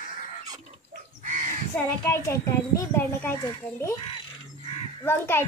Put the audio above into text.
సొరకాయ చెట్టు అండి, బెండకాయ చెట్టు అండి, వంకాయ.